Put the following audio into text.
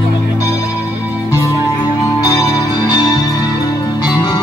(no speech)